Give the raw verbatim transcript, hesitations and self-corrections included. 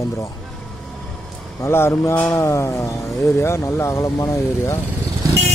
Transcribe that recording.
வந்துடும். நல்லா அருமையான ஏரியா, நல்ல அகலமான ஏரியா.